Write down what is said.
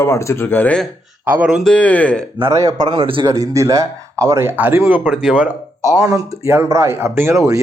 நடிச்சிட்டு இருக்காரு. அவர் வந்து நிறைய படங்கள் நடிச்சிருக்காரு ஹிந்தியில். அவரை அறிமுகப்படுத்தியவர் ஆனந்த் எல்ராய் அப்படிங்கிற ஒரு.